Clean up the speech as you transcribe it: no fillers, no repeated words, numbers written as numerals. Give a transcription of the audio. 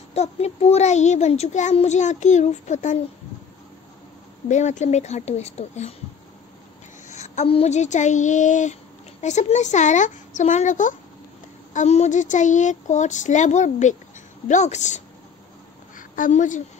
तो अपने पूरा ये बन चुका है। अब मुझे यहाँ की रूफ पता नहीं, बेमतलब एक हट वेस्ट हो गया। अब मुझे चाहिए, वैसे अपना सारा सामान रखो। अब मुझे चाहिए क्वार्ट्ज स्लैब और ब्रिक ब्लॉक्स। अब मुझे।